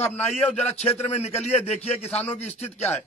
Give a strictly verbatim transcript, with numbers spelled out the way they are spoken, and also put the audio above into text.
अपनाइए और जरा क्षेत्र में निकलिए, देखिए किसानों की स्थिति क्या है।